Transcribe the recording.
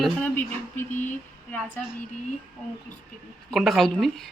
এখানে বিবেক বিড়ি, রাজা বিড়ি, অঙ্কুশ বিড়ি। কোনটা খাও তুমি?